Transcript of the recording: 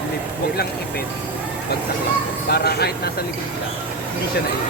Huwag lang ipit. Bagsak lang po. Para kahit nasa likod siya, hindi siya naiipit.